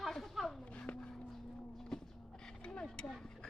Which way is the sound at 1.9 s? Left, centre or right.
Centre.